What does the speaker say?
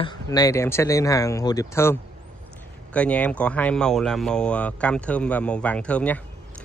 Nay thì em sẽ lên hàng hồ điệp thơm. Cây nhà em có hai màu là màu cam thơm và màu vàng thơm nhé.